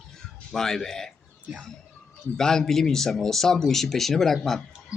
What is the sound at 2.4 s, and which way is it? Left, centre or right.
Speech, centre.